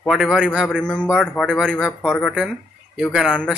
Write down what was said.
Whatever you have remembered, whatever you have forgotten, you can understand.